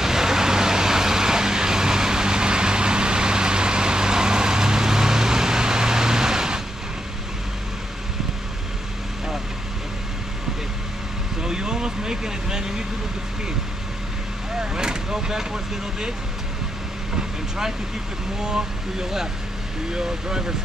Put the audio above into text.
Okay. So you're almost making it, man. You need a little bit speed. Right, go backwards a little bit and try to keep it more to your left, to your driver's side.